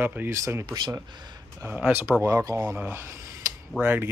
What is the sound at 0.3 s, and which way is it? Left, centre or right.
Speech, right.